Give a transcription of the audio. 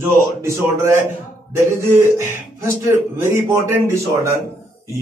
जो disorder है, that is first very important disorder.